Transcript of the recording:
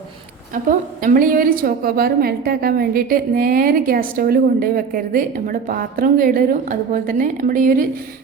അപ്പോൾ നമ്മൾ ഈ ഒരു ചോക്കോബാർ മെൽട്ടാക്കാൻ വേണ്ടിയിട്ട് നേരെ ഗ്യാസ് സ്റ്റൗവിൽ കൊണ്ടുപോയി വെക്കരുത്. നമ്മുടെ പാത്രം കേടുവരും, അതുപോലെ തന്നെ നമ്മുടെ ഈ ഒരു